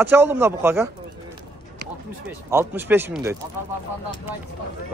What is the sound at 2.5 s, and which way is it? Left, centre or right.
Speech, centre.